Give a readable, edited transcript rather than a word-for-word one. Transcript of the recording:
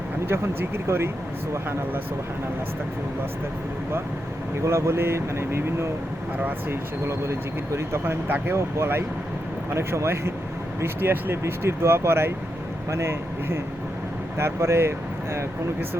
আমি যখন জিকির করি সুবহানাল্লাহ সুবহানাল্লাহ আস্তাগফিরুল্লাহ আস্তাগফিরুল্লাহ এগুলো বলে, মানে বিভিন্ন আরও আছে সেগুলো বলে জিকির করি, তখন আমি তাকেও বলাই। অনেক সময় বৃষ্টি আসলে বৃষ্টির দোয়া পড়াই, মানে তারপরে কোনো কিছু।